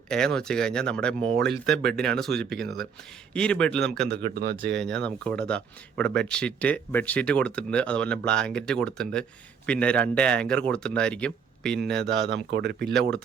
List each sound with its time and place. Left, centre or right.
0.1 s speech: centre
4.1 s speech: right
4.8 s speech: centre
12.0 s speech: right